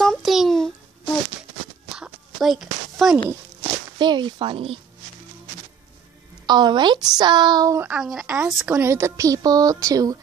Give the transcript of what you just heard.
Something like funny, like very funny. Alright, so I'm gonna ask one of the people to